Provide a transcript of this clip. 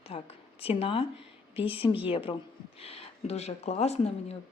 Так, ціна 8 євро. Дуже класно, мені.